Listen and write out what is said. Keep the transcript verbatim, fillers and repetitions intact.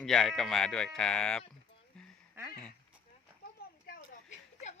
ยายก็มาด้วยครับ บ่มเจ้าดอก